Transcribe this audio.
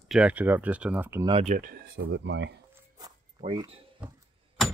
Jacked it up just enough to nudge it so that my weight.